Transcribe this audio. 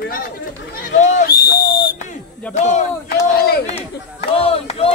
Don Johnny, Don Johnny, Don Johnny.